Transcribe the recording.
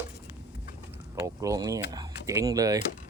ตกลงเนี่ยเจ๊งเลย